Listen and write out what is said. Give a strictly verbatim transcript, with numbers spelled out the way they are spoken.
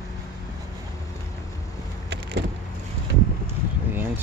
So the